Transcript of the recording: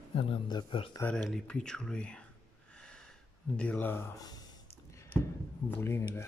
În îndepărtarea lipiciului de la bulinele.